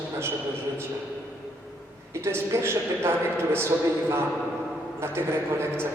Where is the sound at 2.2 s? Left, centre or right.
Right.